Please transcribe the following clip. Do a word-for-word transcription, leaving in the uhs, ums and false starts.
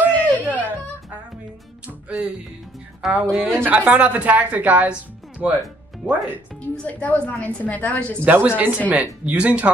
I win. I win. I found out the tactic, guys. What? What? He was like, that was not intimate. That was just That was intimate. Using tongue.